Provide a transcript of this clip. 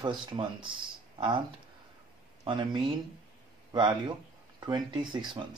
First months and on a mean value 26 months.